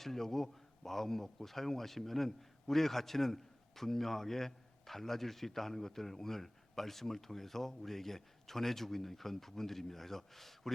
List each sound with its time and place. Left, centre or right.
0.0 s a man's voice: centre